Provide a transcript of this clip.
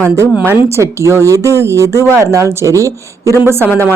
வந்து மண் சட்டியோ எதுவாக இருந்தாலும் சரி, இரும்பு சம்மந்தமான.